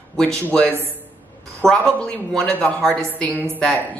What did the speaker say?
Which was probably one of the hardest things that